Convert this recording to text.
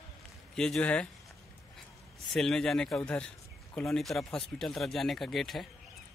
ये जो है सेल में जाने का, उधर कॉलोनी तरफ हॉस्पिटल तरफ जाने का गेट है।